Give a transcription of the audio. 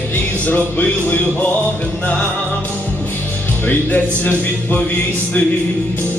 Які зробили горе нам, прийдеться відповісти.